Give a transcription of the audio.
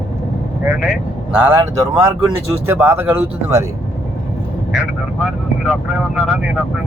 ఏమండి? నాలాంటి దుర్మార్గుడిని చూస్తే బాధ కలుగుతుంది మరి. ఏమండి, దుర్మార్గులు మీరు ఒక్కరే ఉన్నారా? నేను ఒక్కరే?